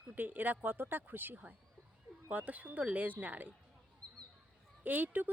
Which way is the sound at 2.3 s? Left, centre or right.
Right.